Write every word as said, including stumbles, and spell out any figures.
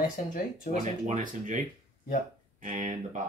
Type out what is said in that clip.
S M G? Two S M G? one, One S M G. Yep. And the bar.